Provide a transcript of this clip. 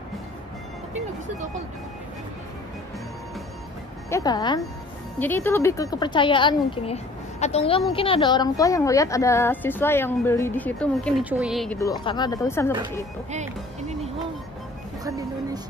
Tapi nggak bisa tau kalau di Ya kan? Jadi itu lebih ke kepercayaan mungkin ya. Atau enggak mungkin ada orang tua yang ngelihat ada siswa yang beli di situ mungkin dicuri gitu loh, karena ada tulisan seperti itu. Hei, ini nih, oh, bukan di Indonesia.